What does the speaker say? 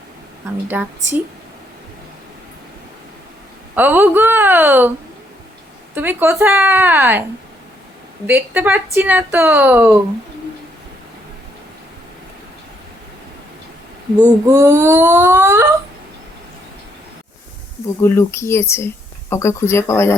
আমি ডাকছি। ও বুগু, তুমি কোথায়? দেখতে পাচ্ছি না তো। বুগু, বুগু লুকিয়েছে, ওকে খুঁজে পাওয়া যাচ্ছে।